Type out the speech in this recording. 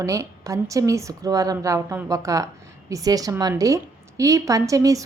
పంచమి శుక్రవారం రావటం ఒక విశేషం అండి. ఈ పంచమి.